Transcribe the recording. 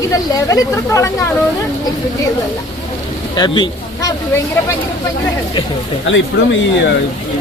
Level ഇത്രത്തോളം കാണുമെന്ന് expect ചെയ്തതല്ല. ഹാപ്പി. ഹാപ്പി, ഭയങ്കര ഭയങ്കര ഭയങ്കര ഹാപ്പി. അല്ല, ഇപ്പോഴും ഈ